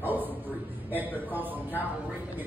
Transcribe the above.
Go from three. At the cross from Calvary.